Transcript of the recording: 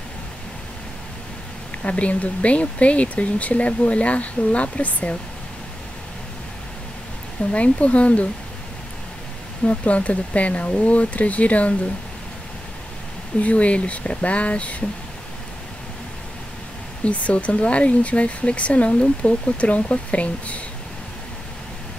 Abrindo bem o peito, a gente leva o olhar lá para o céu. Então vai empurrando uma planta do pé na outra, girando os joelhos para baixo. E soltando o ar, a gente vai flexionando um pouco o tronco à frente.